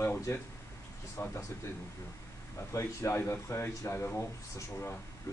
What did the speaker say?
Requête qui sera interceptée. Donc après, qu'il arrive après, qu'il arrive avant, ça change rien. Le